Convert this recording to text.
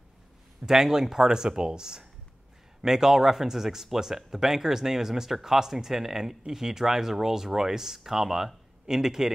Dangling participles. Make all references explicit. The banker's name is Mr. Costington and he drives a Rolls Royce, comma, indicating